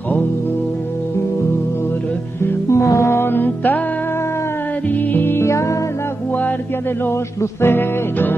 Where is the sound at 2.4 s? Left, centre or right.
Left.